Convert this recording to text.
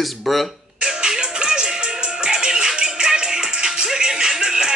Bruh.